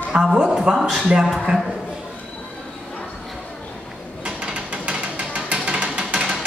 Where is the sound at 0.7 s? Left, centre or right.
Centre.